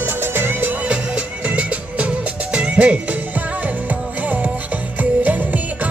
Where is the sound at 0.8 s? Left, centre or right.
Right.